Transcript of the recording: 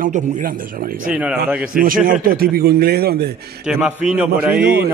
Autos muy grandes americanos. Sí, no, la verdad que sí. No es un auto típico inglés donde que es más fino por ahí.